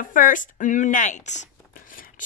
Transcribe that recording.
First night.